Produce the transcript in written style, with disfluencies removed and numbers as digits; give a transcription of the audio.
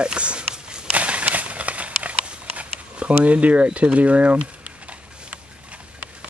Plenty of deer activity around.